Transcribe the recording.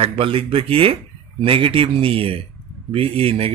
একবার লিখবে কি নেগেটিভ নিয়ে, বিই।